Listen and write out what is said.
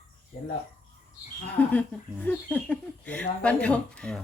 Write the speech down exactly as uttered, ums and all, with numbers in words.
เขียนแล้วห้าเขียนวางไว้ ฟันธง เออ